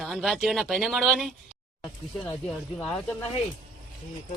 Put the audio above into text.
અને વાત એના ભાઈને મળવાની. કિશન, હજી અર્જુન આવ્યો તો નહીં?